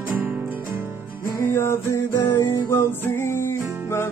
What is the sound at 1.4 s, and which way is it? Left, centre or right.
Music, left.